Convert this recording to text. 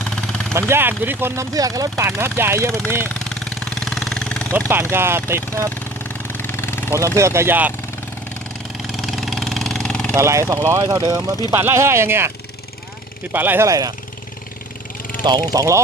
มันยากอยู่ที่คนทำเทือกกับรถปั่นนะครับใหญ่เยอะแบบนี้ รถปั่นก็ติดนะครับ คนทำเทือกก็ยาก แต่ไร200เท่าเดิมพี่ปั่นไล่เท่าไหร่ยังไง พี่ปั่นไล่เท่าไหร่นะ200